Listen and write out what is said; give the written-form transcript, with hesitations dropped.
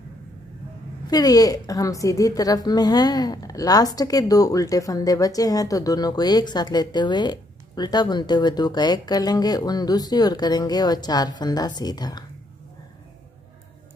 फिर ये हम सीधी तरफ में हैं, लास्ट के दो उल्टे फंदे बचे हैं तो दोनों को एक साथ लेते हुए उल्टा बुनते हुए दो का एक कर लेंगे, उन दूसरी ओर करेंगे और चार फंदा सीधा।